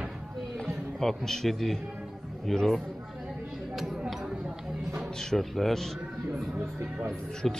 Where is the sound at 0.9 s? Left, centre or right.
Centre.